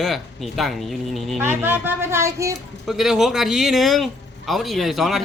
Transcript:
อ นี่ตั้งนี่อยู่นี่ นี่ ไป ไป ไป ไปถ่ายคลิป เพิ่งจะได้ 6 นาทีหนึ่ง เอามันอีกหน่อย 2 นาที